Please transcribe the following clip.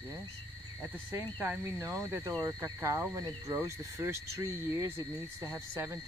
Yes. At the same time, we know that our cacao, when it grows the first 3 years, it needs to have 70.